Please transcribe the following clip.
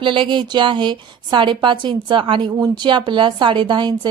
आपल्याला घ्यायची आहे 5.5 इंच आणि उंची आपल्याला 10.5 इंच.